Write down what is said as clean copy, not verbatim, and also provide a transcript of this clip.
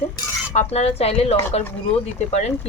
আপনারা চাইলে লঙ্কার গুঁড়োও দিতে পারেন।